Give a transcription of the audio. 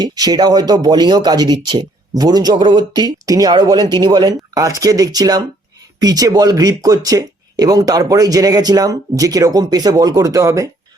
সেটা হয়তো বোলিংয়েও কাজে দিচ্ছে। বরুণ চক্রবর্তী তিনি আরও বলেন, আজকে দেখছিলাম পিচে বল গ্রিপ করছে এবং তারপরেই জেনে গেছিলাম যে কীরকম পেসে বল করতে হবে।